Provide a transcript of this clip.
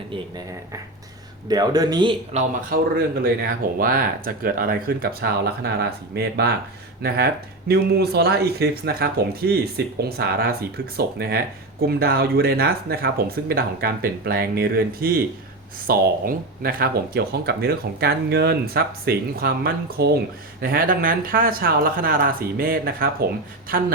นั่นเองนะฮะอ่ะ เดี๋ยวเดือนนี้เรามาเข้าเรื่องกันเลยนะครับผมว่าจะเกิดอะไรขึ้นกับชาวลัคนาราศีเมษบ้างนะครับ New Moon Solar Eclipse นะครับผมที่ 10 องศาราศีพฤษภนะฮะกลุ่มดาวยูเรนัสนะครับผมซึ่งเป็นดาวของการเปลี่ยนแปลงในเรือนที่ 2นะครับผมเกี่ยวข้องกับในเรื่องของการเงินทรัพย์สินความมั่นคงนะฮะดังนั้นถ้าชาวลัคนาราศีเมษนะครับผมท่าน